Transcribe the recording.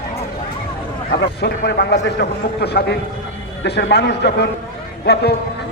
আমরা পরে বাংলাদেশ যখন মুক্ত স্বাধীন, দেশের মানুষ যখন গত।